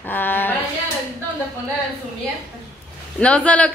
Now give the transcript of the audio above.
Ay. Vaya, ¿dónde poner en su nieta? No solo.